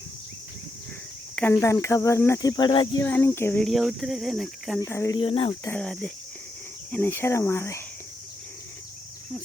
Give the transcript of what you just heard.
કાંતાને ખબર નથી પડવા દેવાની કે વિડીયો ઉતરે છે ને, કાંતા વિડીયો ના ઉતારવા દે, એને શરમ આવે.